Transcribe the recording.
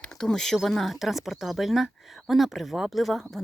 Тому що вона транспортабельна, вона приваблива.